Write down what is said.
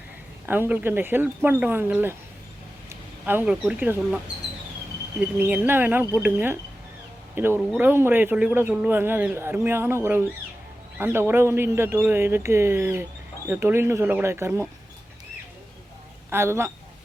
அவங்களுக்கு அந்த ஹெல்ப் பண்ணுறாங்கல்ல, அவங்கள குறிக்கிற சொல்லலாம். இதுக்கு நீங்கள் என்ன வேணாலும் போட்டுங்க. இதை ஒரு உறவு முறையை சொல்லி கூட சொல்லுவாங்க. அது அருமையான உறவு. அந்த உறவு வந்து இந்த இதுக்கு இந்த தொழில்னு சொல்லக்கூடாது, கர்மம். அதுதான்.